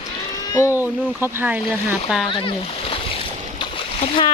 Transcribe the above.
โอ้นู่นเขาพายเรือหาปลากันอยู่ เขาพา